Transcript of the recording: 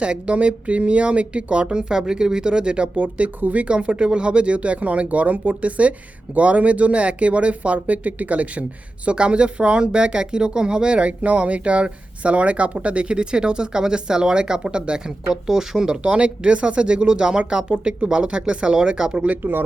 একদমই প্রিমিয়াম একটি কটন ফ্যাব্রিকের ভিতরে, যেটা পরতে খুবই কমফোর্টেবল হবে, যেহেতু এখন অনেক গরম পড়তেছে, গরমের জন্য একেবারে পারফেক্ট একটি কালেকশন। সো কামিজের ফ্রন্ট ব্যাক একই রকম হবে। রাইট now আমি এটার সালোয়ারের কাপড়টা দেখিয়ে দিচ্ছি। এটা হচ্ছে কামিজের সালোয়ারের কাপড়টা, দেখেন কত সুন্দর। তো অনেক ড্রেস আছে যেগুলো জামার কাপড়টা একটু ভালো থাকলে সালোয়ারের কাপড়গুলো একটু।